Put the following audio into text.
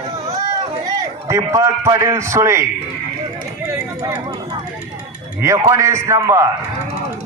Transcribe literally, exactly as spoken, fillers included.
दीपक पाटील सुळे, एकोणीस नंबर.